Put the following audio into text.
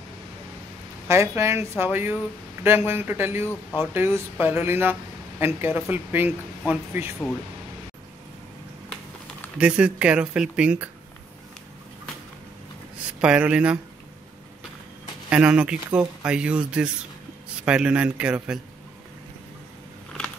Hi friends, how are you? Today I'm going to tell you how to use Spirulina and Carophyll Pink on fish food. This is Carophyll Pink, Spirulina, and on Okiko I use this Spirulina and Carophyll.